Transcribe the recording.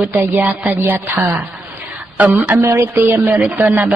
Taya Taya Tha. Ameriti Amerito.